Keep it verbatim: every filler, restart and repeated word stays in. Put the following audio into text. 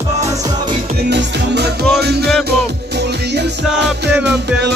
Pa zavite na Gorim nebom, sa peva belo.